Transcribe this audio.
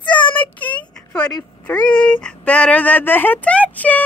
Samakee 43, better than the Hitachi.